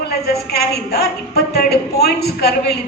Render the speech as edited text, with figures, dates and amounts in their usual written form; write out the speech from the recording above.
Scan ಇಂದ 22 points curve.